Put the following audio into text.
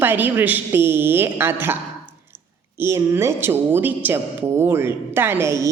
പരിവൃഷ്ടേ അധ എന്ന് ചോദിച്ചപ്പോൾ തനയേ.